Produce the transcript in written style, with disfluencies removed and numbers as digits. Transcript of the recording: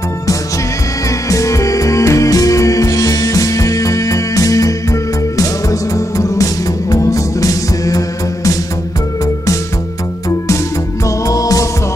В ночи я возьму в руки острый серп, но